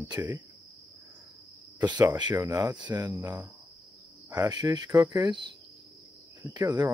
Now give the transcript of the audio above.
Tea, pistachio nuts, and hashish cookies. Yeah, they're